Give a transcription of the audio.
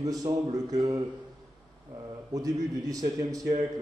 Il me semble que au début du XVIIe siècle,